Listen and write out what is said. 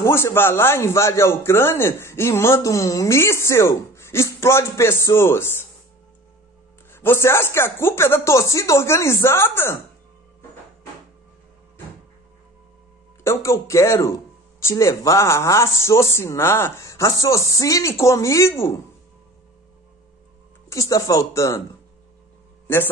Rússia vai lá, invade a Ucrânia e manda um míssil, explode pessoas. Você acha que a culpa é da torcida organizada? É o que eu quero te levar a raciocinar. Raciocine comigo. O que está faltando nessa